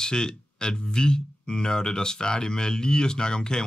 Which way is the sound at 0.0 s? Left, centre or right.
Centre.